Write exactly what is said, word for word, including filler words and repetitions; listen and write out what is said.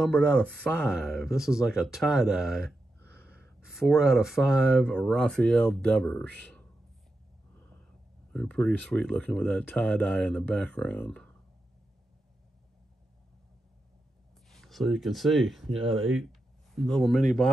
Numbered out of five. This is like a tie-dye. Four out of five Rafael Devers. They're pretty sweet looking with that tie-dye in the background. So you can see, you got eight little mini boxes.